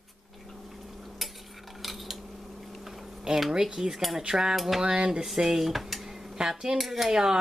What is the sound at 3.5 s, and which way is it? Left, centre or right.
Speech, centre.